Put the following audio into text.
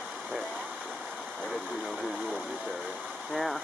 I guess we know who rules this area. Yeah.